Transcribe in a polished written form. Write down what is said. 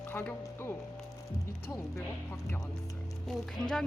가격도 2,500원 밖에 안 했어요. 오, 굉장히.